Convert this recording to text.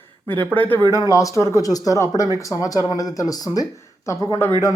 మీరు ఎప్పుడైతే వీడియోను లాస్ట్ వరకు చూస్తారో అప్పుడే మీకు సమాచారం అనేది తెలుస్తుంది. తప్పకుండా వీడియో.